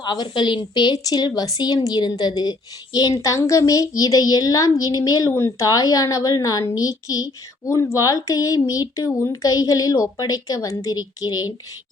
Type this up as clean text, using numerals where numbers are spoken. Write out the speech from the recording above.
அவர்களின் பேச்சில் வசியம் இருந்தது. என் தங்கமே, இதையெல்லாம் இனிமேல் உன் தாயானவள் நான் நீக்கி உன் வாழ்க்கையை மீட்டு உன் கைகளில் ஒப்படைக்க வந்திருக்கிறேன்.